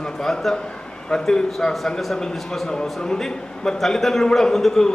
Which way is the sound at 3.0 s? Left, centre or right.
Centre.